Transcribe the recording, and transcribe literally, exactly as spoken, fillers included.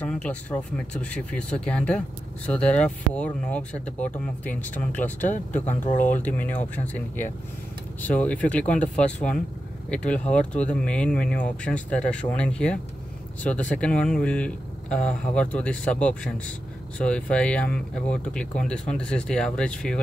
Instrument cluster of Mitsubishi Fuso Canter. So there are four knobs at the bottom of the instrument cluster to control all the menu options in here. So if you click on the first one, it will hover through the main menu options that are shown in here. So the second one will uh, hover through the sub options. So if I am about to click on this one, this is the average fuel.